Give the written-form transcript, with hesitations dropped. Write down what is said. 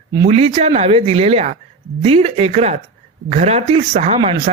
मुलीच्या नावे दिलेल्या 1.5 एकरात घरातील 6 माणसांना.